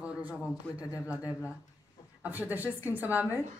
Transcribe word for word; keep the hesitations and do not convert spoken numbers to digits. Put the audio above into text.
Różową płytę Dewla Dewla. A przede wszystkim co mamy?